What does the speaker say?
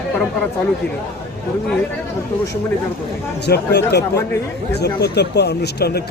परंपरा चालू केली. पूर्वी फक्त ऋषीमुनी करत होते. जप तप अनुष्ठान.